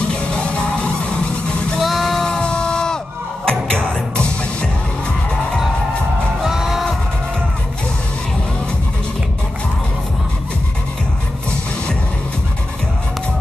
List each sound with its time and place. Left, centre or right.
0.1 s music: left
1.8 s a sound: centre
3.4 s music: centre
6.4 s music: centre